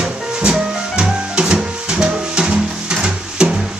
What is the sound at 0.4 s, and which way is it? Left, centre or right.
Music, centre.